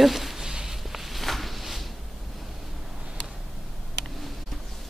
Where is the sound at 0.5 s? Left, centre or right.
Centre.